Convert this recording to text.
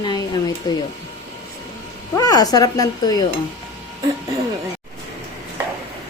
Ay, may tuyo. Wow, sarap ng tuyo. Oh.